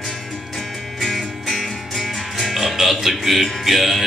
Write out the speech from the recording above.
I'm not the good guy.